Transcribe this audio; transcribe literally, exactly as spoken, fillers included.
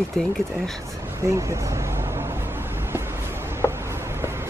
Ik denk het echt. Ik denk het.